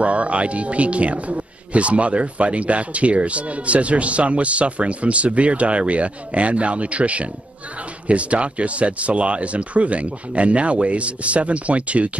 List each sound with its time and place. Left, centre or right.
0.0 s a man's voice: right